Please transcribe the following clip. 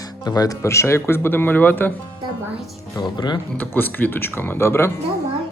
Давай тепер ще якусь будемо малювати. Давай. Добре. Ну, таку з квіточками, добре? Давай.